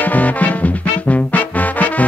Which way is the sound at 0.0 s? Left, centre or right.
Left.